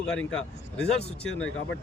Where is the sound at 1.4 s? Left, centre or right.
Left.